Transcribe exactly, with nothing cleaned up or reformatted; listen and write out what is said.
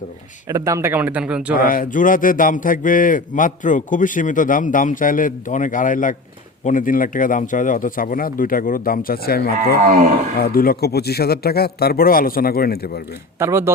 মাস। এটার দামটা কেমন নির্ধারণ করেন জোড়া? আহ, জোড়াতে দাম থাকবে মাত্র খুবই সীমিত দাম। দাম চাইলে অনেক আড়াই লাখ পৌনে তিন লাখ টাকা দাম চাওয়া যায়, অত চাবো না। দুইটা গরুর দাম চাচ্ছি আমি মাত্র দুই লক্ষ পঁচিশ হাজার টাকা। তারপরেও আলোচনা করে নিতে পারবে। তারপর।